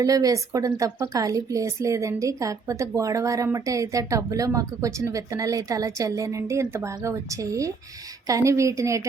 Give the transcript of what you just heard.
వేసుకోవడం తప్ప ఖాళీ ప్లేస్ లేదండి. కాకపోతే గోడవారమ్మటే అయితే టబ్బులో మొక్కకు వచ్చిన విత్తనాలు అయితే అలా చల్లానండి, ఇంత బాగా వచ్చాయి. కానీ వీటిని.